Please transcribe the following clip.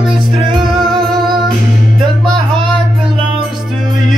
It's true that my heart belongs to you.